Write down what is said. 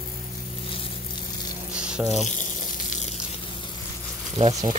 So, nothing.